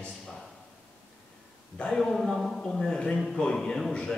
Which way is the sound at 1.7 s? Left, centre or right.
Centre.